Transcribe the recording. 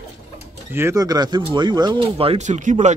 ये तो अग्रेसिव हुआ ही हुआ है, वो वाइट सिल्की बड़ा।